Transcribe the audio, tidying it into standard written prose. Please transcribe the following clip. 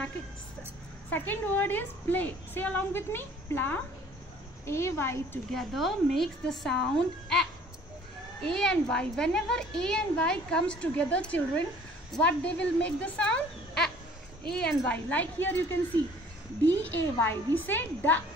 Second word is play. Say along with me. Pla. A Y together makes the sound A. A and Y. Whenever A and Y comes together, children, what they will make the sound? A. A and Y. Like here you can see D A Y. We say da.